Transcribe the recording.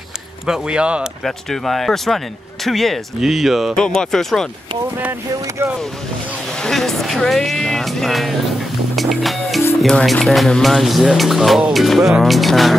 But we are about to do my first run in 2 years. Yeah. Film my first run. Oh man, here we go. This is crazy. You ain't been in my zip code in a long time.